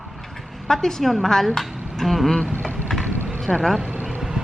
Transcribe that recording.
Patis yun, mahal. Sarap.